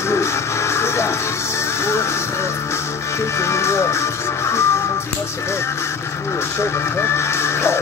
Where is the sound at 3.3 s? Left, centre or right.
Left.